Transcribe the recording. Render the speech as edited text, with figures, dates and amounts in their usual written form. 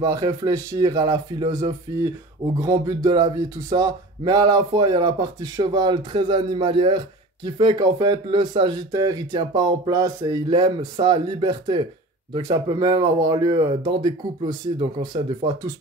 Va réfléchir à la philosophie, au grand but de la vie, tout ça. Mais à la fois, il y a la partie cheval très animalière qui fait qu'en fait, le Sagittaire, il tient pas en place et il aime sa liberté. Donc ça peut même avoir lieu dans des couples aussi. Donc on sait des fois tout se